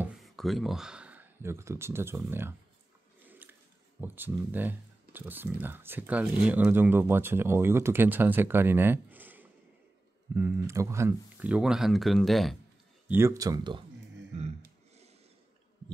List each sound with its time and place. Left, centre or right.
0.0 s speech: centre
3.3 s biting: centre
4.0 s speech: centre
13.1 s speech: centre
14.3 s a sound: right